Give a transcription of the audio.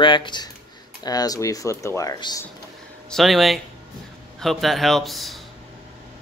Correct as we flip the wires. So anyway, hope that helps.